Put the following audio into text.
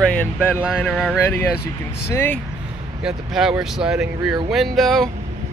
And bed liner already, as you can see. Got the power sliding rear window.